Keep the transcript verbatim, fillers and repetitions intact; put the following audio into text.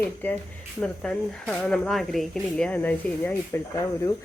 നിർത്താൻ നമ്മൾ ആഗ്രഹിക്കുന്നില്ല. എന്താണെന്ന് വെച്ച് കഴിഞ്ഞാൽ ഇപ്പോഴത്തെ ഒരു.